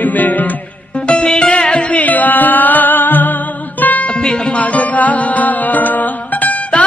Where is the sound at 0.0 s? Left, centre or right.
Left.